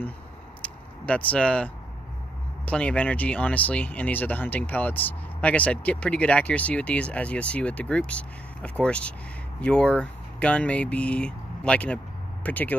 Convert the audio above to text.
That's plenty of energy, honestly, and these are the hunting pellets. Like I said, get pretty good accuracy with these, as you'll see with the groups. Of course, your gun may be liking a particular